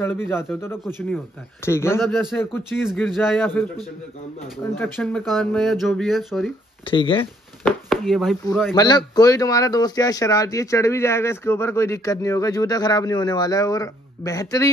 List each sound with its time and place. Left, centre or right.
0.0 s speech: centre
4.7 s speech: centre
6.8 s speech: left
7.6 s speech: centre
8.7 s speech: centre